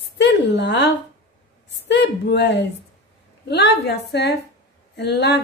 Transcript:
Stay loved, stay blessed, love yourself and love.